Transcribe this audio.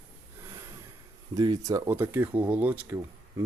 Дивіться, отаких уголочків.